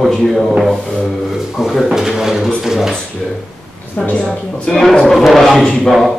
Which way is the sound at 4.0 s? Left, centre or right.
Left.